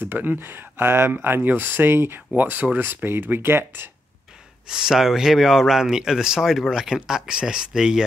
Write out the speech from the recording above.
The button, and you'll see what sort of speed we get. So here we are around the other side where I can access the